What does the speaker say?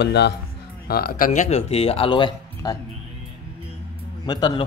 Mình cân nhắc được thì alo em. Đây. Mới tinh luôn.